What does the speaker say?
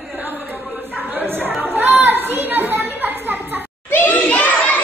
No, sì, non mi faccio la pizza.